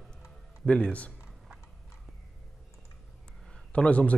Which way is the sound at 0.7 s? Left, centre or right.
Centre.